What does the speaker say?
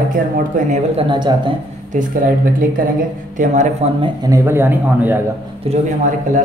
Care mode को enable करना चाहते हैं तो इसके राइट पे क्लिक करेंगे तो हमारे फ़ोन में इनेबल यानी ऑन हो जाएगा। तो जो भी हमारे कलर।